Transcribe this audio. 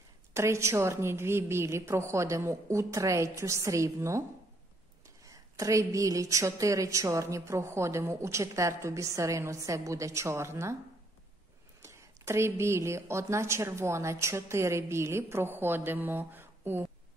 3 чорні, 2 білі проходимо у третю срібну. 3 білі, 4 чорні проходимо у четверту бісерину, це буде чорна. 3 білі, 1 червона, 4 білі проходимо у